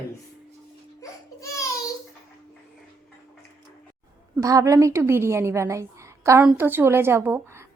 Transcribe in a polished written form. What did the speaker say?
ভাবলাম একটু বিরিয়ানি বানাই, কারণ তো চলে যাব।